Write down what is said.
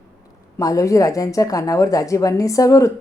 मालोजी राजांच्या कानावर दाजीबांनी सर्व.